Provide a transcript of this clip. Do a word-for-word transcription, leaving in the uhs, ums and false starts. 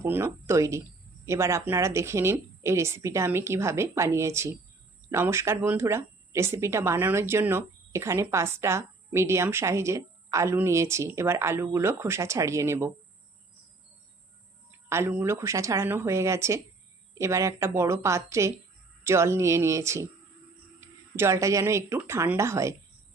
সম্পূর্ণ তৈরি। এবার আপনারা দেখে নিন এই রেসিপিটা আমি কিভাবে বানিয়েছি। নমস্কার বন্ধুরা, রেসিপিটা বানানোর জন্য এখানে পাঁচটা মিডিয়াম সাইজের আলু নিয়েছি। এবার আলুগুলো খোসা ছাড়িয়ে নেব। আলুগুলো খোসা ছাড়ানো হয়ে গেছে। এবার একটা বড় পাত্রে জল নিয়ে নিয়েছি। জলটা যেন একটু ঠান্ডা হয়।